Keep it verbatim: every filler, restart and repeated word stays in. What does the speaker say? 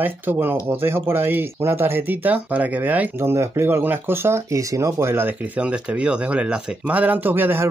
Esto, bueno, os dejo por ahí una tarjetita para que veáis donde os explico algunas cosas y si no, pues en la descripción de este vídeo os dejo el enlace. Más adelante os voy a dejar